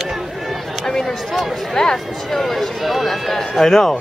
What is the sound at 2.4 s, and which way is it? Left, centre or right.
Run, centre.